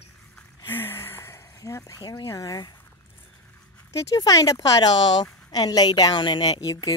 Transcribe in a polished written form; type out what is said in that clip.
Yep, here we are. Did you find a puddle and lay down in it, you